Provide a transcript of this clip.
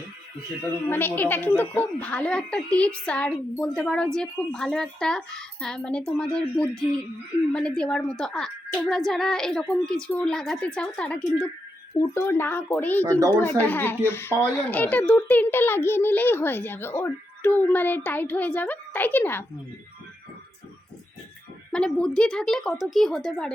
তো সেটার উপরে মানে এটা কিন্তু খুব ভালো একটা টিপস, আর বলতে পারো যে খুব ভালো একটা মানে তোমাদের বুদ্ধি মানে দেওয়ার মতো। তোমরা যারা এরকম কিছু লাগাতে চাও তারা কিন্তু ফুটো না করেই কিন্তু ডবল সাইড যে টেপ পাওয়া যায় না, এটা দু তিনটে লাগিয়ে নিলেই হয়ে যাবে, ও একটু মানে টাইট হয়ে যাবে, তাই কি না? মানে বুদ্ধি থাকলে কত কি হতে পারে।